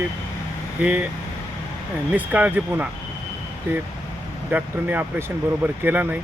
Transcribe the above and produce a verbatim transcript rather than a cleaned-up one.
हे निष्काळजीपणा, ते डॉक्टरने ऑपरेशन बरोबर केला नाही.